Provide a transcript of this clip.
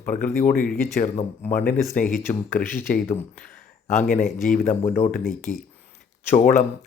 പ്രകൃതിയോട് ഇഴുകിച്ചേർന്നും മണ്ണിനെ സ്നേഹിച്ചും കൃഷി ചെയ്തും അങ്ങനെ ജീവിതം മുന്നോട്ട് നീക്കി. ചോളം,